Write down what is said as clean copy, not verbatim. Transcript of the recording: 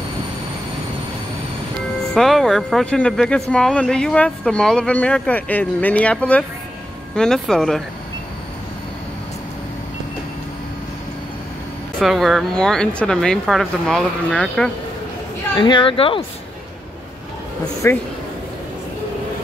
So we're approaching the biggest mall in the U.S., the Mall of America in Minneapolis, Minnesota. So we're more into the main part of the Mall of America. And here it goes. Let's see.